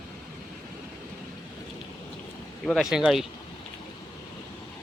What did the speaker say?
ही बघा शेंगाळी.